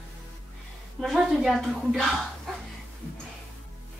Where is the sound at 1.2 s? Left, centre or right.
Centre.